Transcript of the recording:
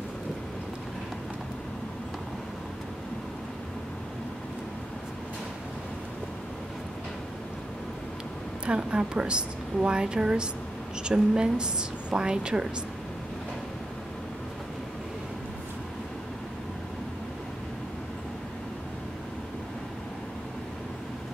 Tongue uppers, weiter, schwimmen weiter.